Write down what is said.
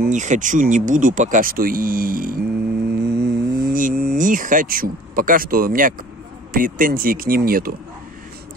Не хочу, не буду пока что и не хочу. Пока что у меня претензий к ним нету.